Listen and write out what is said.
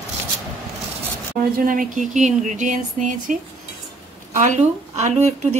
করার জন্য আমি কী কী ইনগ্রিডিয়েন্টস নিয়েছি। আলু একটু।